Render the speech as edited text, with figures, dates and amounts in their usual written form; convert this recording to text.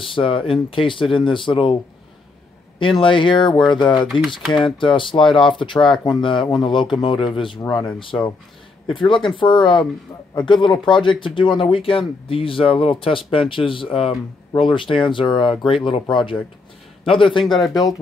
Encased it in this little inlay here where these can't slide off the track when the locomotive is running. So if you're looking for a good little project to do on the weekend, these little test benches, roller stands are a great little project. Another thing that I built